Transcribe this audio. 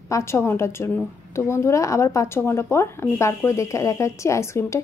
5-6 ঘন্টার জন্য। তো বন্ধুরা, আবার 5-6 ঘন্টা পর আমি বার করে দেখাচ্ছি আইসক্রিমটা।